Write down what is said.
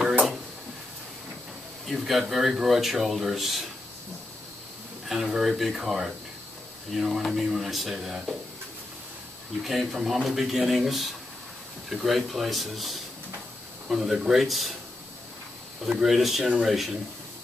You've got very broad shoulders and a very big heart. You know what I mean when I say that. You came from humble beginnings to great places, one of the greats of the greatest generation.